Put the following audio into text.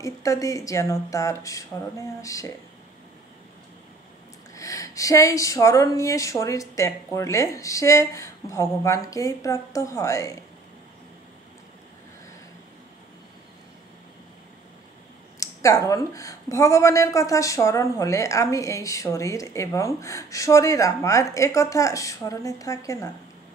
ইত্যাদি যেন তার স্মরণে আসে। সেই স্মরণ নিয়ে শরীর ত্যাগ করলে সে ভগবানকেই প্রাপ্ত হয়। কারণ ভগবানের কথা স্মরণ হলে আমি এই শরীর এবং শরীর আমার একথা স্মরণে থাকে না।